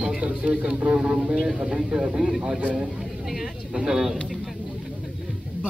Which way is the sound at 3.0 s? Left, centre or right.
Centre.